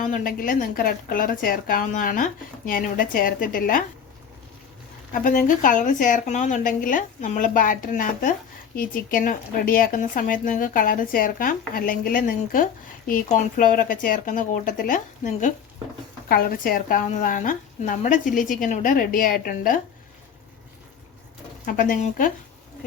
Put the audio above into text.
എന്നുണ്ടെങ്കിൽ നിങ്ങൾക്ക് red colour ചേർക്കാവുന്നതാണ്. ഞാനിവിടെ ചേർത്തിട്ടില്ല. അപ്പോൾ നിങ്ങൾക്ക് കളർ ചേർക്കണമെന്നുണ്ടെങ്കിൽ നമ്മൾ ബാറ്ററിനകത്ത് ഈ ചിക്കൻ റെഡിയാക്കുന്ന സമയത്ത് നിങ്ങൾക്ക് കളർ ചേർക്കാം. അല്ലെങ്കിൽ നിങ്ങൾക്ക് ഈ കോൺഫ്ലവറൊക്കെ ചേർക്കുന്ന കൂട്ടത്തിൽ നിങ്ങൾക്ക് കളർ ചേർക്കാവുന്നതാണ്. നമ്മുടെ ചില്ലി ചിക്കൻ ഇവിടെ റെഡി ആയിട്ടുണ്ട്. അപ്പം നിങ്ങൾക്ക്